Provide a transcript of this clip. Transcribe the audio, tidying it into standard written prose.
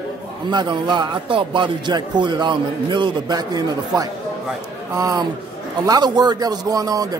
I'm not gonna lie, I thought Badou Jack pulled it out in the middle of the back end of the fight. Right. A lot of work that was going on that